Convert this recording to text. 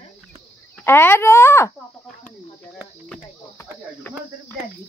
Arrow.